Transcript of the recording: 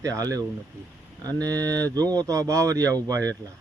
તે હાલે એવું નથી. અને જુઓ તો આ બાવરિયા ઊભા છે એટલા.